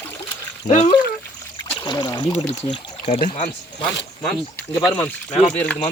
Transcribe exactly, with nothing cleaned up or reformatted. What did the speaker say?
அடடா, அடிபட்டுருச்சு. காட்டு. Moms, moms, moms, இங்க பாரு மாம்ஸ், மேல அப்படியே இருக்குது மாம்ஸ்.